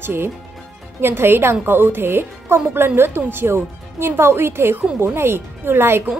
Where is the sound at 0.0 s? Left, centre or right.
Right.